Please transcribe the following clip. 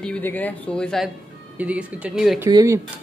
TV देख रहे हैं, सो गए शायद। ये देखिए इसकी चटनी भी रखी हुई है अभी।